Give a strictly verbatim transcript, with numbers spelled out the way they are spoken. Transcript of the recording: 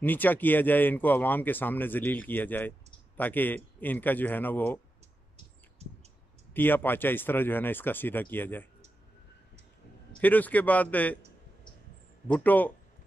नीचा किया जाए, इनको अवाम के सामने जलील किया जाए, ताकि इनका जो है ना वो तिया पाचा इस तरह जो है ना इसका सीधा किया जाए। फिर उसके बाद भुट्टो।